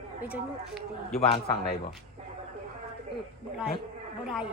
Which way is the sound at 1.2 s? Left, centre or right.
Left.